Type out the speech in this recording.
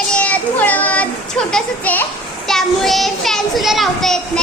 थोडं छोटंसंच आहे, त्यामुळे फॅन सुद्धा लावता येत नाही.